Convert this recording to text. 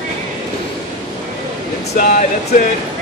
Inside, that's it.